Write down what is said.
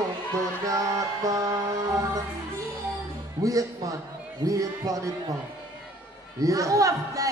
But not man. Wait, man. Wait for it, man. Yeah.